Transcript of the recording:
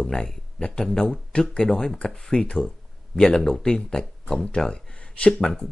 Này đã tranh đấu trước cái đói một cách phi thường, và lần đầu tiên tại cổng trời, sức mạnh của.